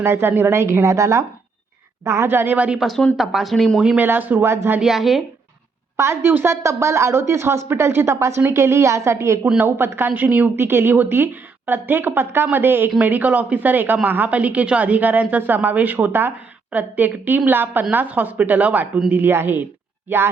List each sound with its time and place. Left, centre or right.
0.0 s speech: right
2.3 s a woman's voice: right
3.2 s speech: centre
3.8 s a woman's voice: centre
4.0 s a woman's voice: right
4.4 s speech: right
4.8 s speech: centre
6.0 s speech: right
9.6 s a woman's voice: right
10.2 s a woman's voice: right
10.5 s a woman's voice: right